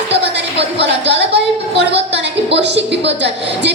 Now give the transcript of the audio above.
বাস্তবতারই প্রতিফলন। জলবায়ু পরিবর্তন একটি বৈশ্বিক বিপর্যয়, যে।